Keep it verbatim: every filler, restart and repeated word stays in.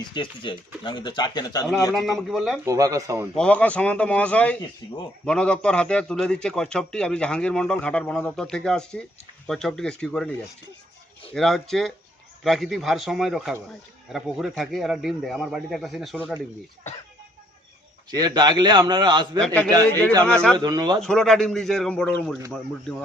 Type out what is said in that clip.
আপনার আপনার নাম কি বললেন? প্রভাকর সামন্ত। প্রভাকর সামন্ত মহাশয় বন দপ্তর হাতে তুলে দিচ্ছে কচ্ছপটি। আমি জাহাঙ্গীর মণ্ডল, ঘাটাল বন দপ্তর থেকে আসছি, কচ্ছপটি রেস্কিউ করে নিয়ে যাচ্ছি। এরা হচ্ছে প্রাকৃতিক ভারসাম্য রক্ষা করে। এরা পুকুরে থাকে, এরা ডিম দেয়। আমার বাড়িতে একটা সেখানে ষোলোটা ডিম দিয়েছে। সে ডাকলে আপনারা আসবেন। এটা একটা গেড়ে- গেড়ে ভাঙা এইটা আপনার সাপ ধন্যবাদ। ষোলোটা ডিম দিয়েছে, এরকম বড় বড় মুরগি মুরগি।